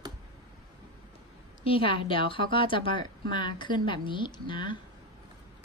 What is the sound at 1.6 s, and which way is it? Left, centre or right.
A woman's voice, centre.